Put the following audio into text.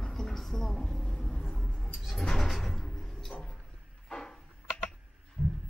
Second floor. Всем.